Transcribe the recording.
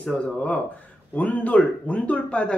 있어서 온돌바닥.